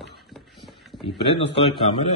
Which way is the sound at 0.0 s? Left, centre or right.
Centre.